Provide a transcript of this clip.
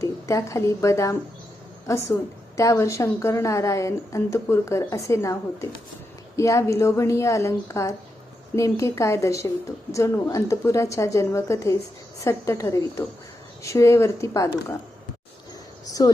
त्याखाली बदाम असून त्यावर शंकरनारायण अंतपुरकर असे नाव होते. या विलोभनीय अलंकार नेमके काय दर्शवितो? जणू अंतपुराच्या जन्मकथेस सत्य ठरवितो. शिळेवरती पादुका.